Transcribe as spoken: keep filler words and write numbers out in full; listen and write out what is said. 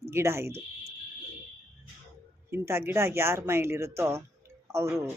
ಗಿಡ ಇದು. ಇಂಥ ಗಿಡ ಯಾರ ಮನೇಲಿರುತ್ತೋ ಅವರು.